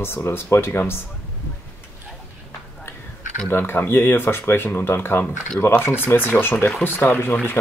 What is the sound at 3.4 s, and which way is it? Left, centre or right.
Speech, left.